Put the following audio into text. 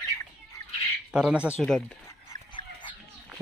Tara na sa syudad.